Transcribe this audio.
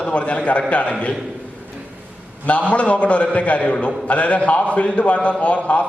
എന്ന് പറഞ്ഞാൽ കറക്റ്റ് ആണെങ്കിൽ നമ്മൾ നോക്കേണ്ട ഒരൊറ്റ കാര്യമുള്ളൂ. അതായത് half filled water or half.